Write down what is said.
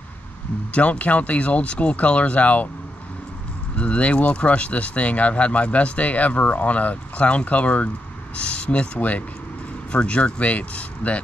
Don't count these old school colors out. They will crush this thing. I've had my best day ever on a clown covered Smithwick for jerk baits that